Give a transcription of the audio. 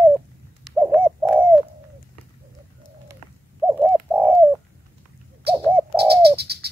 (no speech)